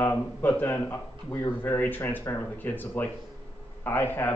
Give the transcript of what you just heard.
But then we were very transparent with the kids of like, I have